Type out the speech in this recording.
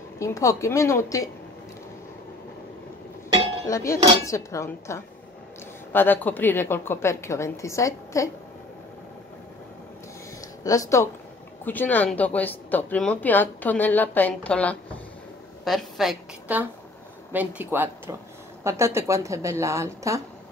In pochi minuti la pietanza è pronta. Vado a coprire col coperchio 27. La sto cucinando questo primo piatto nella pentola Perfecta 24. Guardate quanto è bella alta.